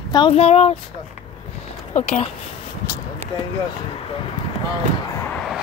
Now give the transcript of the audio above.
$1,000? Okay. Everything else is.